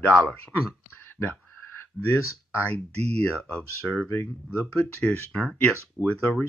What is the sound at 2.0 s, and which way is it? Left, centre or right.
Speech, left.